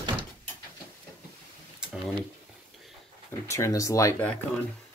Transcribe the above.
Let me turn this light back on.